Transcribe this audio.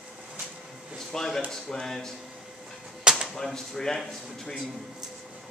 It's 5x squared minus 3x between